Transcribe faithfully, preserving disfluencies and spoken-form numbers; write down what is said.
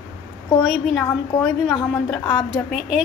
कोई भी नाम, कोई भी महामंत्र आप जपें। एक।